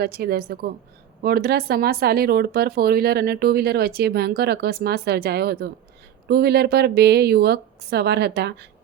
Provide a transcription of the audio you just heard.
છે દર્શકો, વડોદરા સમા સાયલી રોડ પર ફોર વ્હીલર અને ટુ વ્હીલર વચ્ચે ભયંકર અકસ્માત સર્જાયો હતો. ટુ વ્હીલર પર બે યુવક સવાર હતા.